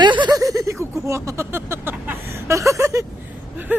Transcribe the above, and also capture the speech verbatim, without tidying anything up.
กูกลัว